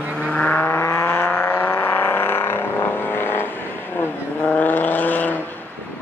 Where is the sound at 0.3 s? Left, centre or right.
Left.